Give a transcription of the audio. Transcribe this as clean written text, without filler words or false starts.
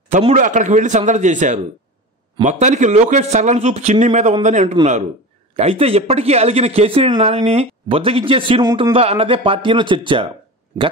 తమ్ముడు అక్కడికి వెళ్లి సందడి చేశారు. మొత్తానికి లోకేష్ చల్లని చూపు చిన్ని మీద ఉందని అంటున్నారు. అయితే ఇప్పటికీ అలిగిన కేశినేని నానిని బుజ్జగించే సీన్ ఉంటుందా అన్నదే పార్టీలో చర్చ.